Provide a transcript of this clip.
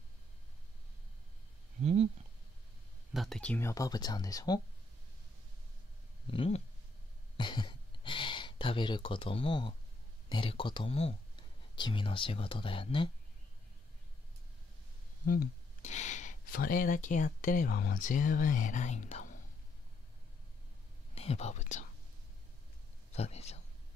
うん。だって君はバブちゃんでしょ？うん。食べることも寝ることも君の仕事だよね。うん。それだけやってればもう十分偉いんだもん。ねえ、バブちゃん。そうでしょ？